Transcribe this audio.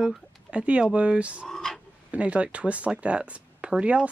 At the elbows, and they like twist like that. It's pretty awesome.